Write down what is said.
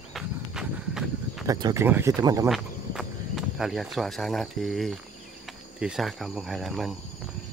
Kita jogging lagi teman-teman. Kita lihat suasana di desa kampung halaman.